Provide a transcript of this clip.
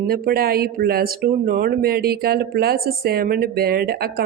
پڑھائی plus 2 non medical, plus 7 band۔